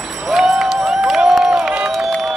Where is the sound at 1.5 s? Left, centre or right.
Centre.